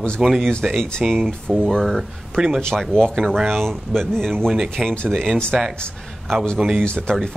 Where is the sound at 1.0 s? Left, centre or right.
Right.